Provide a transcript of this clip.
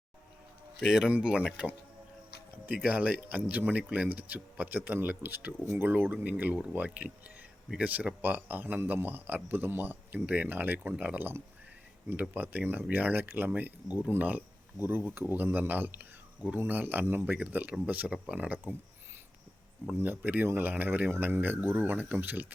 பேரன்பு வணக்கம். அதிகாலை 5 மணிக்குள்ளே எழுந்திரிச்சு பச்சை தண்ணியில் குளிச்சுட்டு உங்களோடு நீங்கள் உருவாக்கி மிக சிறப்பாக, ஆனந்தமாக, அற்புதமாக இன்றைய நாளை கொண்டாடலாம். இன்று பார்த்தீங்கன்னா வியாழக்கிழமை, குரு நாள், குருவுக்கு உகந்த நாள். குரு நாள் அன்னம் பகிர்தல் ரொம்ப சிறப்பாக நடக்கும். முடிஞ்சால் பெரியவங்கள் அனைவரையும் வணங்க, குரு வணக்கம் செலுத்த.